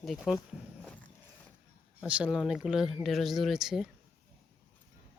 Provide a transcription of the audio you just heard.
দেখুন মাশাআল্লাহ অনেকগুলো ঢেঁড়স ধরেছে।